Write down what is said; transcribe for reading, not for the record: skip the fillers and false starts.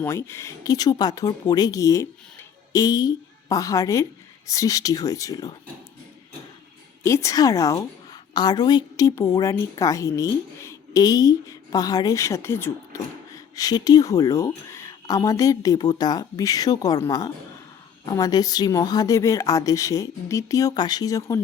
সময় কিছু পাথর পড়ে গিয়ে এই পাহাড়ের সৃষ্টি হয়েছিল। এছাড়াও আরও একটি পৌরাণিক কাহিনী এই পাহাড়ের সাথে যুক্ত, সেটি হলো আমাদের দেবতা বিশ্বকর্মা আমাদের শ্রী মহাদেবের আদেশে দ্বিতীয় কাশী যখন।